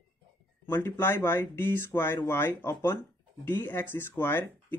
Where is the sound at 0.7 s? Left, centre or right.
Left.